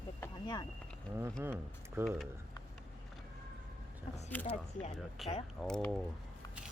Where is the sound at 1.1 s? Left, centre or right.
Centre.